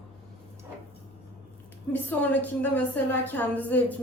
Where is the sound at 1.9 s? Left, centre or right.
Centre.